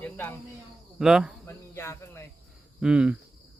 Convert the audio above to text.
สียงดัง เหรอ มันมียาข้างใน อืม